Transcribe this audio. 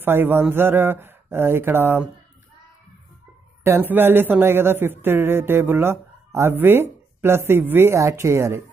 5 1 జర్ ఇక్కడ tense values ఉన్నాయి కదా ఫిఫ్త్ టేబుల్లో, అవి ప్లస్ ఇవి యాడ్ చేయాలి.